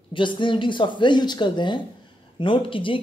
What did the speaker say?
जो screen reading software use कर रहे हैं, नोट कीजिए।